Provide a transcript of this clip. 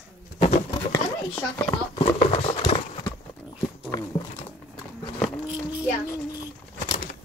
How do I shut it up? Yeah.